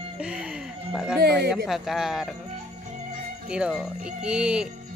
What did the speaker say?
Pak Kangko ayam bakar. Iki lho, iki.